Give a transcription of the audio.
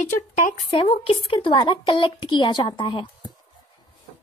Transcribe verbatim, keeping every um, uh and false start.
जो टैक्स है वो किसके द्वारा कलेक्ट किया जाता है?